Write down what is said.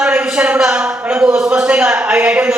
అనే విషయాన్ని కూడా మనకు స్పష్టంగా ఈ ఐటమ్.